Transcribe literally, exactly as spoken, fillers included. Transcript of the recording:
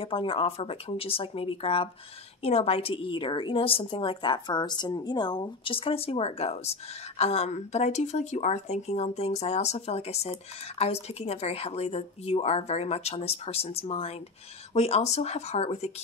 Up on your offer, but can we just like maybe grab, you know, a bite to eat or, you know, something like that first, and, you know, just kind of see where it goes. Um, but I do feel like you are thinking on things. I also feel like I said, I was picking up very heavily that you are very much on this person's mind. We also have heart with a